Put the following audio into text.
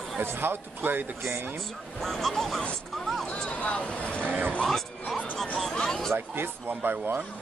It's how to play the game. Like this, one by one.